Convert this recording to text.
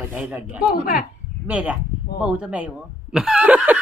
बहू पे। मेरा बहू तो मैं ही हूँ।